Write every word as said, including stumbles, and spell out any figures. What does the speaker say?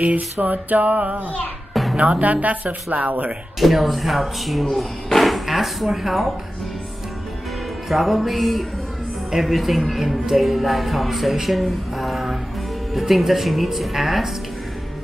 Is for dog. Not that, that's a flower. She knows how to ask for help. Probably everything in daily life conversation, uh, the things that she needs to ask.